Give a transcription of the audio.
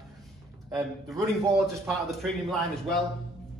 The running boards as part of the premium line as well.